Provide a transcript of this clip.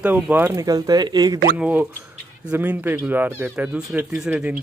वो बाहर निकलता है, एक दिन वो ज़मीन पे गुजार देता है, दूसरे तीसरे दिन।